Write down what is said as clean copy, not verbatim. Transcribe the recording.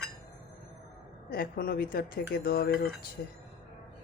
এখনও ভিতর থেকে ধোঁয়া বেরোচ্ছে।